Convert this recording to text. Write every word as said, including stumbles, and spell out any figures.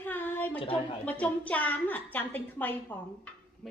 ហើយមកជុំមកជុំចានចានទិញថ្មីផង។